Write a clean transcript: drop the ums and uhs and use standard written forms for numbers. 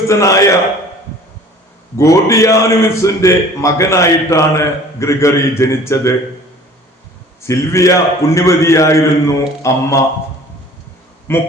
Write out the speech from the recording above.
ായ ഗോർഡിയാനുസിന്റെ മകനായിട്ടാണ് ഗ്രിഗറി ജനിച്ചത്. സിൽവിയ പുണ്യവതിയായിരുന്നു അമ്മ.